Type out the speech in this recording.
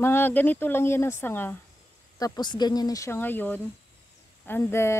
Mga ganito lang yan na sanga. Tapos ganyan na siya ngayon. And then,